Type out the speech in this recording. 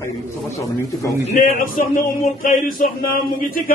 Sama soxna mi ngi ci kaw. Ne ak soxna Umul Xayri soxna mu ngi ci kaw.